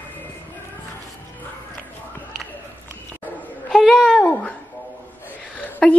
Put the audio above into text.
Hello. Are you